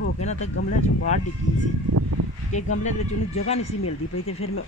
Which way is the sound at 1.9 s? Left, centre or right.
Right.